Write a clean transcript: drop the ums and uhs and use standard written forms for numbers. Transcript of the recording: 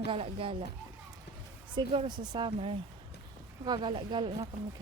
Gala-gala. Siguro sa summer, makagala-gala na kami.